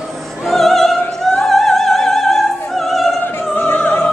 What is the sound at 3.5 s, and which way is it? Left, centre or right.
Opera, left.